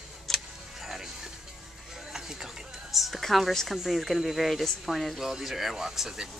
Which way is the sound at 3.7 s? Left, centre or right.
Centre.